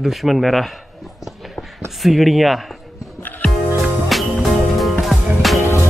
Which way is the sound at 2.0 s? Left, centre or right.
Centre.